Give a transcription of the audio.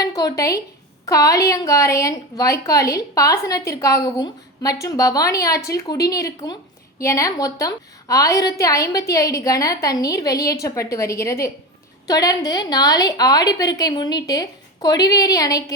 கோட்டை காளியங்காரையன் வாய்க்காலில் பாசனத்திற்காகவும் மற்றும் பவானி ஆற்றில் குடிநீருக்கும் என மொத்தம் 1055 கன தண்ணீர் வெளியேற்றப்பட்டு வருகிறது. தொடர்ந்து நாளை ஆடிப்பெருக்கை முன்னிட்டு கொடிவேரி அணைக்கு.